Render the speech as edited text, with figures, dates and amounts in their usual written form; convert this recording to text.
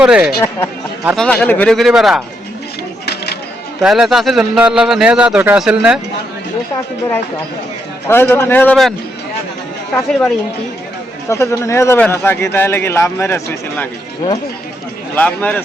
করে আর চাচা খালি ঘুরে ঘুরে বেড়া। তাহলে চাষের জন্য আল্লাহ নিয়ে যাওয়া দরকার আছিল না? চাষির জন্য নিয়ে যাবেন? চাষির বাড়ি ইনতি। চাষের জন্য নিয়ে যাবেন? চাচা কি তাহলে কি লাভ ম্যারেজ হয়েছিল নাকি? Love marriage.